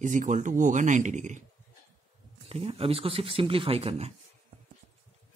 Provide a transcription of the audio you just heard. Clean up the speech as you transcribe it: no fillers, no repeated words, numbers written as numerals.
Is equal to वो होगा 90 degree, ठीक है। अब इसको सिर्फ सिंप्लीफाई करना है।